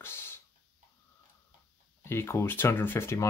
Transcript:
equals 250